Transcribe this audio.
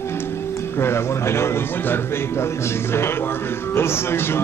Great, I wanted to wear this duck hunting. Those things are.